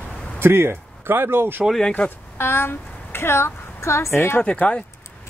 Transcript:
Trije. Kaj je bilo v šoli enkrat? Ko se Enkrat je kaj?